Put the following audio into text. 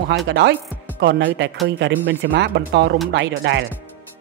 ហើយក៏ដោយ ក៏នៅតែឃើញការីមបេនសេម៉ាបន្តរុំដៃដដែល។